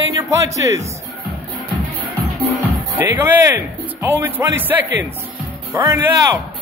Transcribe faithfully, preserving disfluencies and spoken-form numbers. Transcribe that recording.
In your punches. Dig them in. It's only twenty seconds. Burn it out.